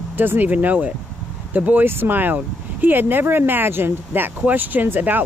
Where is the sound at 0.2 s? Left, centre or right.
Right.